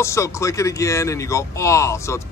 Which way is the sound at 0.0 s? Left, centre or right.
Centre.